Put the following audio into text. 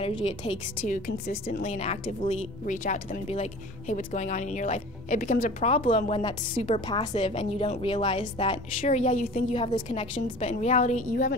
Energy it takes to consistently and actively reach out to them and be like, hey, what's going on in your life? It becomes a problem when that's super passive and you don't realize that, sure, yeah, you think you have those connections, but in reality, you haven't